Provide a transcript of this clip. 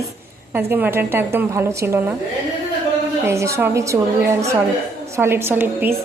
আজকে মাটনটা একদম ভালো ছিল না। এই যে সবই চর্বির আর solid solid piece.